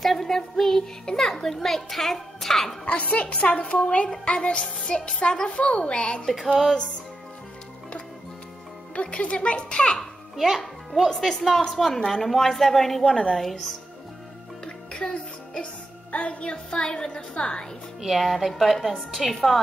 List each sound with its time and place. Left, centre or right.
0.0 s music: centre
1.0 s speech: centre
2.8 s a woman's voice: left
6.2 s a woman's voice: centre
6.5 s speech: centre
8.9 s a woman's voice: left
10.3 s a child's voice: centre
15.1 s music: left
16.2 s a woman's voice: left
16.8 s a woman's voice: centre
18.0 s a woman's voice: centre